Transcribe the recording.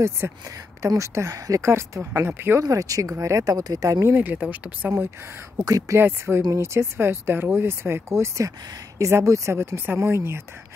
Потому что лекарства она пьет, врачи говорят, а вот витамины для того, чтобы самой укреплять свой иммунитет, свое здоровье, свои кости, и заботиться об этом самой нет.